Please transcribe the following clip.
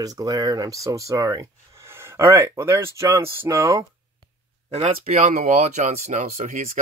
There's glare, and I'm so sorry. All right, well, there's Jon Snow, and that's Beyond the Wall Jon Snow. So he's